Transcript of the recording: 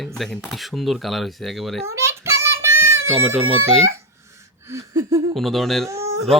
দেখেন কি সুন্দর কালার হয়েছে, একেবারে টমেটোর মতোই, কোনো ধরনের রং।